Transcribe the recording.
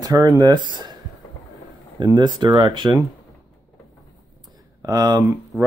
Turn this in this direction.